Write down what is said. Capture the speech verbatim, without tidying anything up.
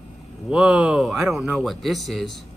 Whoa, I don't know what this is.